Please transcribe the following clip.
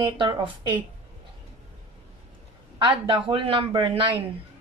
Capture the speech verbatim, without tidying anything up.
Of eight. Add the whole number nine.